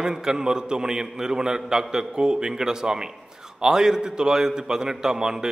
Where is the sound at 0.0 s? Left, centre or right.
Centre.